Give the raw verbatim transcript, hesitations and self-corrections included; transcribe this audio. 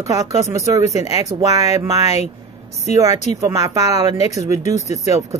Call customer service and ask why my C R T for my five dollar Nexus reduced itself, because.